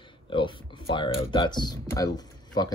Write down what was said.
It'll fire out. I fucking